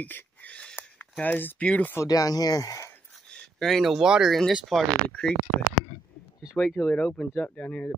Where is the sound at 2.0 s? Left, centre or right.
Left.